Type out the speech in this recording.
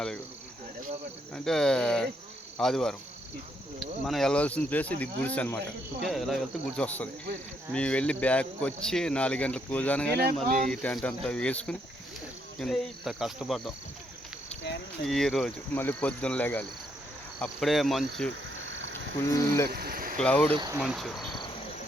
4 అంటే ఆదివారం. మనం వెళ్ళవలసిన ప్లేస్ ఇది గుడిసె అనమాట. ఓకే, ఇలా వెళ్తే గుడిసె వస్తుంది. మేము వెళ్ళి బ్యాక్ వచ్చి 4 గంటల క్లోజ్ అనగానే మళ్ళీ ఈ టెంట్ అంతా వేసుకుని ఇంత కష్టపడ్డాం. ఈరోజు మళ్ళీ పొద్దున్న లేగాలి. అప్పుడే మంచు, ఫుల్ క్లౌడ్ మంచు.